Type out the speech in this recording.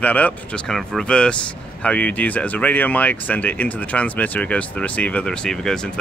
That up, just kind of reverse how you'd use it as a radio mic, send it into the transmitter, it goes to the receiver, the receiver goes into